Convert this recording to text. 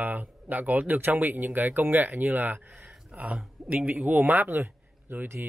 Đã có được trang bị những cái công nghệ như là định vị Google Maps rồi, rồi thì.